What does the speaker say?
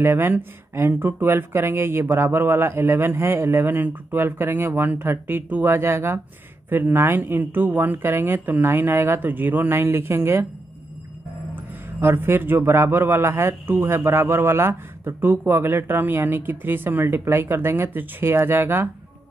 11 into 12 करेंगे, ये बराबर वाला 11 है, 11 इंटू 12 करेंगे 132 आ जाएगा। फिर 9 इंटू 1 करेंगे तो 9 आएगा, तो 0 9 लिखेंगे। और फिर जो बराबर वाला है 2 है बराबर वाला, तो 2 को अगले टर्म यानी कि 3 से मल्टीप्लाई कर देंगे तो 6 आ जाएगा।